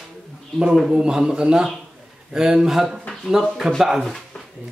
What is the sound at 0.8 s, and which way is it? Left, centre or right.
Speech, centre.